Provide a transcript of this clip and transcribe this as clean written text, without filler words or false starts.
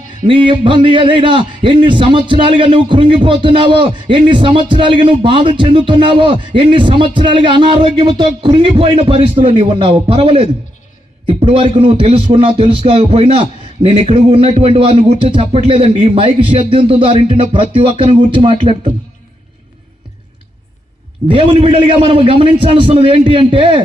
నీ ఇబ్బంది ఏదైనా, ఎన్ని సంవత్సరాలుగా నువ్వు కృంగిపోతున్నావో, ఎన్ని సంవత్సరాలుగా నువ్వు బాధ చెందుతున్నావో, ఎన్ని సంవత్సరాలుగా అనారోగ్యంతో కృంగిపోయిన పరిస్థితుల్లో నీవు ఉన్నావో పర్వాలేదు. ఇప్పుడు వరకు నువ్వు తెలుసుకున్నా తెలుసుకోకపోయినా నేను ఇక్కడ ఉన్నటువంటి వారిని గురించి చెప్పట్లేదండి. ఈ మైక్ శబ్దంతో ద్వారా వింటున్న ప్రతి ఒక్కరిని గురించి మాట్లాడుతాను. దేవుని బిడ్డలుగా మనం గమనించాల్సినది ఏంటి అంటే,